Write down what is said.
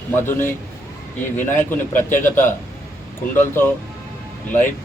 మధుని. ఈ వినాయకుని ప్రత్యేకత కుండలతో లైట్.